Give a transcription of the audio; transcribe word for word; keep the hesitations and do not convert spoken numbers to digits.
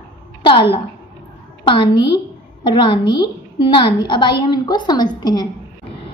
ताला, पानी, रानी, नानी। अब आइए हम इनको समझते हैं।